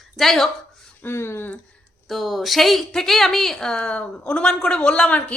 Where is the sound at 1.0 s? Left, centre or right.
Left.